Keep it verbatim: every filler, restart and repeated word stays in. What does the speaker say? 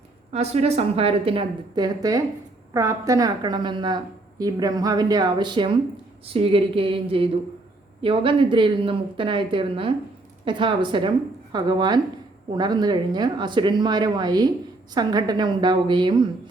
അസുര സംഹാരത്തിന് അദ്ദേഹത്തെ പ്രാപ്തനാക്കണമെന്ന ഈ ബ്രഹ്മാവിന്റെ ആവശ്യം സ്വീകരിക്കുകയും ചെയ്തു. യോഗനിദ്രയിൽ നിന്ന് മുക്തനായി തീർന്ന് യഥാവസരം ഭഗവാൻ ഉണർന്നു കഴിഞ്ഞ് അസുരന്മാരുമായി സംഘട്ടനം ഉണ്ടാവുകയും.